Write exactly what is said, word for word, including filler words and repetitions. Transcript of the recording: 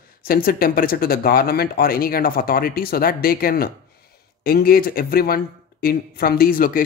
Sensed temperature to the government or any kind of authority so that they can engage everyone in from these locations.